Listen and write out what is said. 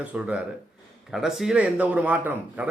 சொல்கிறாரு. கடைசியில் எந்த ஒரு மாற்றம்,